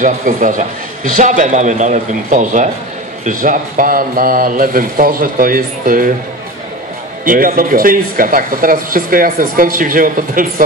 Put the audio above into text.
Rzadko zdarza. Żabę mamy na lewym torze. Żaba na lewym torze to jest Iga Dobczyńska. Tak, to teraz wszystko jasne, skąd się wzięło to Delso.